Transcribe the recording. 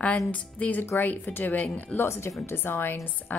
And these are great for doing lots of different designs.